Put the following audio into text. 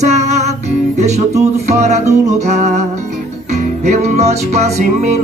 Deixou tudo fora do lugar. Deu um nó quase.